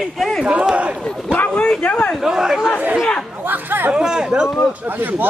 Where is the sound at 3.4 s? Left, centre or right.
Right.